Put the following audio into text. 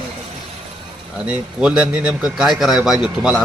आणि कोल्ह्यांनी नेमकं काय करायला पाहिजे तुम्हाला?